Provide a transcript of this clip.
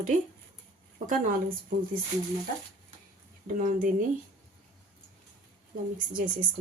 ఒక 4 స్పూన్లు తీసుకున్నాం అనమాట. ఇప్పుడు మనం దీన్ని ఇలా మిక్స్ చేసేసుకుందాం.